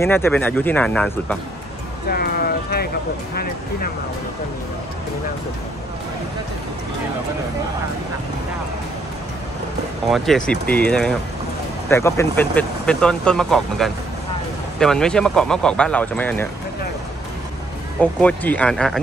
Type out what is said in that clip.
นี่น่าจะเป็นอายุที่นานสุดปะ จะใช่ครับผมถ้าที่นำมาวันนี้จะมีเป็นนานสุดครับ เราก็เดินมา อ๋อ70 ปีใช่ไหมครับ แต่ก็เป็นต้นมะกอกเหมือนกัน แต่มันไม่ใช่มะกอกบ้านเราใช่ไหมอันเนี้ย ไม่ใช่ โอโกจิอ่านอัน